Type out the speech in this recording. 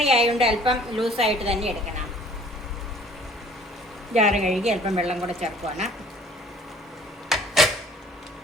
ആയതുകൊണ്ട് അല്പം ലൂസായിട്ട് തന്നെ എടുക്കണം. ജാറ് കഴുകി അല്പം വെള്ളം കൂടെ ചേർക്കുവാണ്.